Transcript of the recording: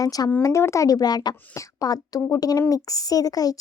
ചമ്മന്തി ഇവിടുത്തെ അടിപൊളിയാട്ടോ. അപ്പോൾ അതും കൂട്ടി ഇങ്ങനെ മിക്സ് ചെയ്ത് കഴിച്ച്.